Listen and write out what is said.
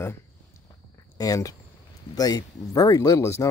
And they very little is known.